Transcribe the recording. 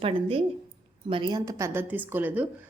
పడింది. మరీ అంత పెద్దది తీసుకోలేదు.